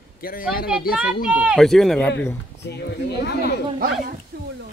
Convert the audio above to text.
Quiero llegar a los 10 segundos. Hoy sí viene rápido. Sí.